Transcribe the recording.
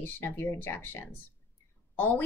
Of your injections. Always.